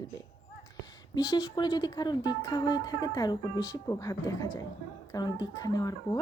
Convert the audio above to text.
বিশেষ করে যদি কারোর দীক্ষা হয়ে থাকে তার উপর বেশি প্রভাব দেখা যায়, কারণ দীক্ষা নেওয়ার পর।